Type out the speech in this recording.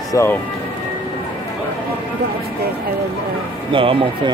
So, Go upstairs. I will. No, I'm on film.